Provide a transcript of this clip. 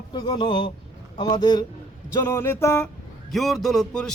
আমাদের জননেতা ঘিওর দৌলতপুর।